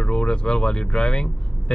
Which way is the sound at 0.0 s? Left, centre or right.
Left.